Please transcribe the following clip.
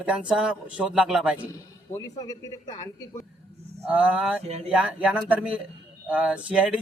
त्यांचा शोध लागला पाहिजे. पोलिसाव्यतिरिक्त आणखी यानंतर मी CID.